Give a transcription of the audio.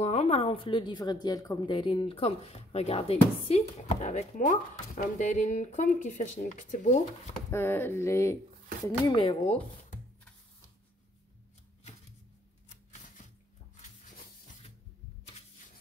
راهم في le livre ديالكم دايرين لكم، regardez ici avec moi، راهم دايرين لكم كيفاش نكتبوا les numéros.